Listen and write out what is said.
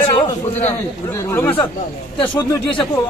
Loknath sir, त्यहाँ सोध्नु DSA को?